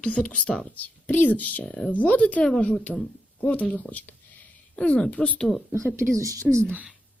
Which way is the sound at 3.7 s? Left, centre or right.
Left.